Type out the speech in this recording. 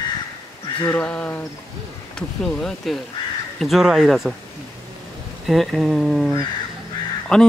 ज्वरो थुप्रो भयो त्यो। ए, ज्वरो आइरहेछ। ए ए अनि।